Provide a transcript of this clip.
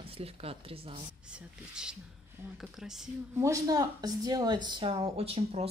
Слегка отрезала. Все отлично. Ой, как красиво. Можно сделать очень просто.